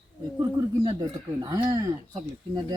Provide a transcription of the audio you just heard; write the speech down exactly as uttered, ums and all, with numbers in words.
এই কুরকুর কিনা দেয় তো কই না, হ্যাঁ, চকলেট কিনা দেয়।